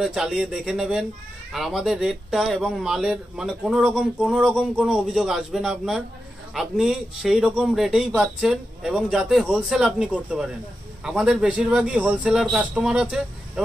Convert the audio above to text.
চালিয়ে দেখে নেবেন। আর আমাদের রেটটা এবং মালের মানে কোনো রকম কোনো অভিযোগ আসবে না আপনার। আপনি সেই রকম রেটেই পাচ্ছেন এবং যাতে হোলসেল আপনি করতে পারেন। আমাদের বেশিরভাগই হোলসেলার কাস্টমার আছে।